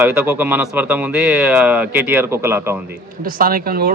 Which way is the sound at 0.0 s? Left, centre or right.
Centre.